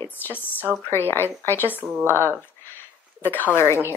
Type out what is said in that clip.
It's just so pretty. I just love the coloring here.